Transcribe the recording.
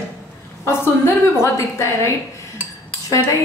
और सुंदर भी बहुत दिखता है, राइट श्वेता?